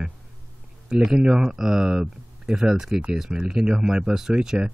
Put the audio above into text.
लेकिन जो if else के केस में, लेकिन जो हमारे पास स्विच है।